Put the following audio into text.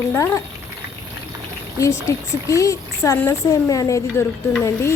ఈ స్టిక్స్కి సన్న సేమియా అనేది దొరుకుతుందండి.